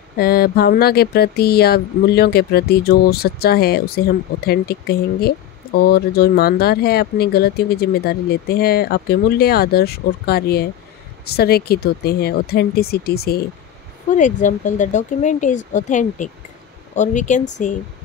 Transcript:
भावना के प्रति या मूल्यों के प्रति जो सच्चा है उसे हम ऑथेंटिक कहेंगे। और जो ईमानदार है, अपनी गलतियों की जिम्मेदारी लेते हैं, आपके मूल्य, आदर्श और कार्य संरेखित होते हैं ऑथेंटिसिटी से। For example, the document is authentic और we can say.